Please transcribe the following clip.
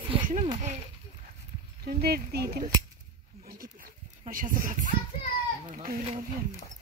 Şunu mu? Evet. Dün de dedim. Aman git. Maşası batsın. Böyle oluyor mu?